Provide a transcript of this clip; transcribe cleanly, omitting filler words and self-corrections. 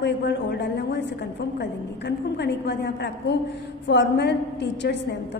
एक बार और डालना होगा, इसे कंफर्म कर देंगे। कंफर्म करने के बाद यहाँ पर आपको farmer teachers name, तो।